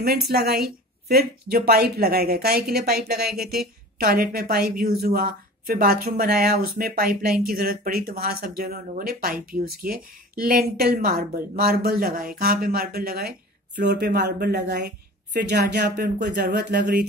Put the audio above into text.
Cements लगाई। फिर जो पाइप लगाए गए, काहे के लिए पाइप लगाए गए थे? टॉयलेट में पाइप यूज हुआ, फिर बाथरूम बनाया उसमें पाइपलाइन की जरूरत पड़ी तो वहां सब जगह उन लोगों ने पाइप यूज किए। Lentil marble, marble लगाए, कहाँ पे मार्बल लगाए? फ्लोर पे मार्बल लगाए। फिर जहां जहां पे उनको जरूरत लग रही।